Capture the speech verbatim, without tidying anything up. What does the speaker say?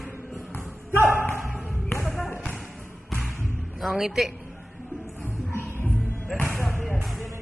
Go! Ang ngiti.